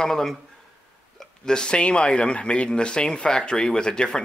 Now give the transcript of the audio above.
Some of them, the same item made in the same factory with a different